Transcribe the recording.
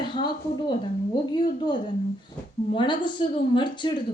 ಹಾಕೋದು, ಅದನ್ನು ಒಗೆಯೋದು, ಅದನ್ನು ಒಣಗಿಸೋದು, ಮಡಚಿಡೋದು.